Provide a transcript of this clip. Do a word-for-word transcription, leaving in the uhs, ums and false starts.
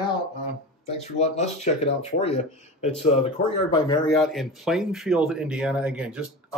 Out. Uh, thanks for letting us check it out for you. It's uh, the Courtyard by Marriott in Plainfield, Indiana. Again, just